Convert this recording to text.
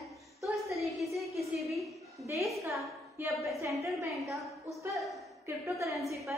तो इस तरीके से किसी भी देश का या सेंट्रल बैंक का उस पर क्रिप्टो करेंसी पर।